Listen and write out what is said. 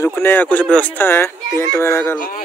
रुकने का कुछ व्यवस्था है, टेंट वगैरह का।